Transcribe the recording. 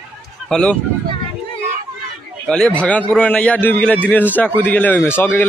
Hello, कहलिए भगवतपुर में नैया डूबि गेलै, दिनेश चाचा कूदि गेलै ओहिमे, सब गेलै।